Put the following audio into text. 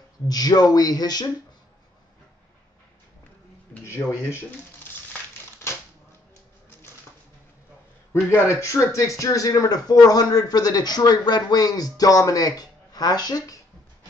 Joey Hishon. Joey Hishon. We've got a Triptych jersey number to 400 for the Detroit Red Wings, Dominik Hasek.